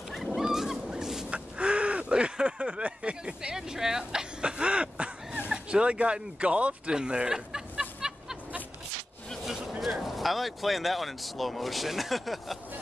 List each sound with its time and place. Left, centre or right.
0.1 s goose: centre
1.3 s a sound: right
3.5 s speech: centre
8.0 s a sound: centre
9.5 s vehicle: centre
10.0 s speech: centre